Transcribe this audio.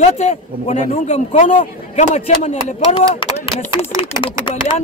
Yote wananiunga mkono kama chairman ya Leparua, na sisi tumekubaliana.